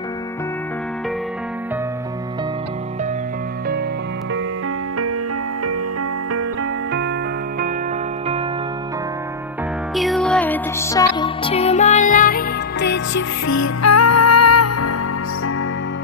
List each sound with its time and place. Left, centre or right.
9.9 s music: centre; by 13.2 s left
13.5 s music: left